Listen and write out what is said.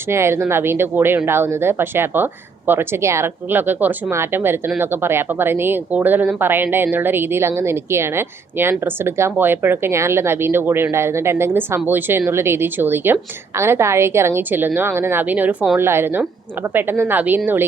ആയിരുന്നു നവീന്റെ കൂടെ ഉണ്ടാവുന്നത്. പക്ഷേ അപ്പോൾ കുറച്ച് ക്യാരക്ടറിലൊക്കെ കുറച്ച് മാറ്റം വരുത്തണം എന്നൊക്കെ പറയാം. അപ്പോൾ പറയും, നീ കൂടുതലൊന്നും പറയണ്ട എന്നുള്ള രീതിയിൽ അങ്ങ് നിൽക്കുകയാണ്. ഞാൻ ഡ്രസ്സ് എടുക്കാൻ പോയപ്പോഴൊക്കെ ഞാനല്ല നവീന്റെ കൂടെ ഉണ്ടായിരുന്നിട്ട് എന്തെങ്കിലും സംഭവിച്ചോ എന്നുള്ള രീതിയിൽ ചോദിക്കും. അങ്ങനെ താഴേക്ക് ഇറങ്ങി ചെല്ലുന്നു. അങ്ങനെ നവീൻ ഒരു ഫോണിലായിരുന്നു. അപ്പോൾ പെട്ടെന്ന് നവീൻ എന്ന്.